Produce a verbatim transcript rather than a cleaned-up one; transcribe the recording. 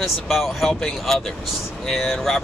It's about helping others. And Robert.